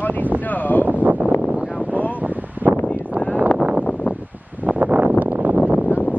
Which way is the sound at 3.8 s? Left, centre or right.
Left.